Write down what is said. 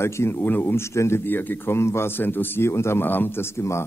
Alkin ohne Umstände, wie er gekommen war, sein Dossier unterm Arm, das Gemach.